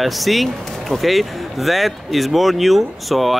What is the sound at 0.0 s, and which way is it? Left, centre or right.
Speech, centre.